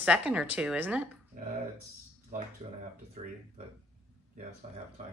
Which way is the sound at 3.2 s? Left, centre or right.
Right.